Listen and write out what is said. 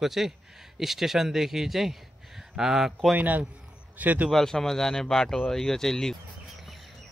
चाहिँ स्टेसनदेखि चाहिँ कोइना सेतुबालसम्म जाने बाटो यो चाहिँ।